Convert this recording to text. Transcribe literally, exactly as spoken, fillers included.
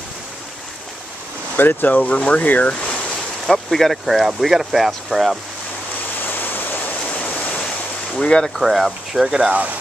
But it's over and we're here. Oh, we got a crab. We got a fast crab. We got a crab. Check it out.